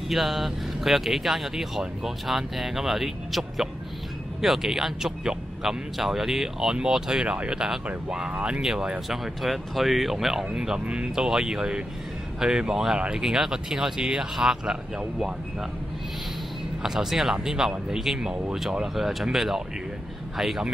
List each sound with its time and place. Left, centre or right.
0.1 s speech: centre
9.1 s speech: centre
10.5 s speech: centre
16.8 s speech: centre